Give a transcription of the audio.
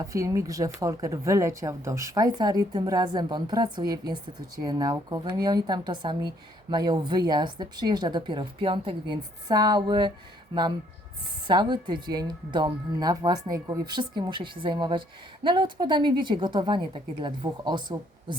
Filmik, że Volker wyleciał do Szwajcarii tym razem, bo on pracuje w Instytucie Naukowym i oni tam czasami mają wyjazdy. Przyjeżdża dopiero w piątek, więc mam cały tydzień dom na własnej głowie. Wszystkim muszę się zajmować. No ale odpada mi, wiecie, gotowanie takie dla dwóch osób.